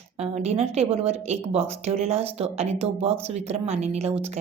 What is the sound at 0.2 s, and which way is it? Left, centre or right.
A woman's voice, right.